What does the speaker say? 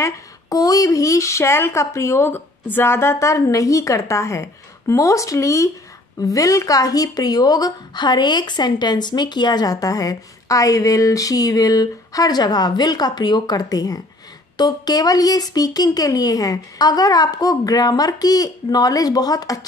कोई भी शैल का प्रयोग ज़्यादातर नहीं करता है। मोस्टली will का ही प्रयोग हर एक सेंटेंस में किया जाता है। I will, she will, हर जगह विल का प्रयोग करते हैं। तो केवल ये स्पीकिंग के लिए है। अगर आपको ग्रामर की नॉलेज बहुत अच्छी